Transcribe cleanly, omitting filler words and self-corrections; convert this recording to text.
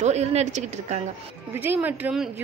இதில் நடிச்சுக்கிட்டு இருக்காங்க. விஜய் மற்றும்.